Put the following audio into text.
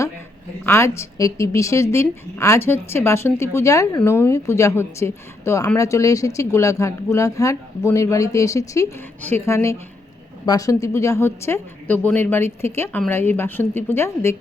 আজ একটি বিশেষ দিন, আজ হচ্ছে বাসন্তী পূজার নবমী পূজা হচ্ছে। তো আমরা চলে এসেছি গোলাঘাট বোনের বাড়িতে এসেছি, সেখানে বাসন্তী পূজা হচ্ছে। তো বোনের বাড়ির থেকে আমরা এই বাসন্তী পূজা দেখতে।